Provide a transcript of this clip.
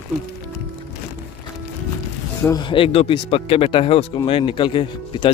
तो एक दो पीस पक के बैठा है, उसको मैं निकल के पिताजी।